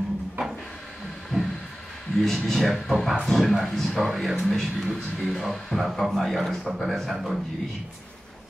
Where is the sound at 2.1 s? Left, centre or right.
Centre.